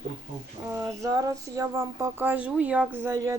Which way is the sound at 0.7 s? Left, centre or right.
Centre.